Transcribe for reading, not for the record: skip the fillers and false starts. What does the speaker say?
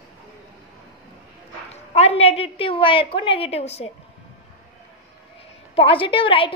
और negative wire को negative से। Positive right.